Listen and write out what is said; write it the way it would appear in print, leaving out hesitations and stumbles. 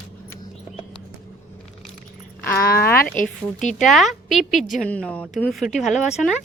আর এই ফ্রুটিটা পিপির জন্য। তুমি ফ্রুটি ভালোবাসো না?